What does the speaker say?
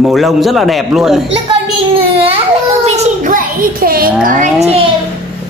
Màu lông rất là đẹp luôn. Là con bị ngứa, là con bị xịt quậy như thế, có hai chị em.